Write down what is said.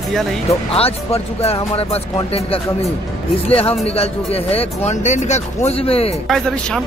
दिया नहीं। तो आज पड़ चुका है हमारे पास कंटेंट का कमी, इसलिए हम निकल चुके हैं कंटेंट का खोज में। गाइस अभी शाम।